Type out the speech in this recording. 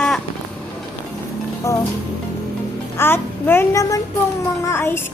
Oh. At meron naman pong mga ice.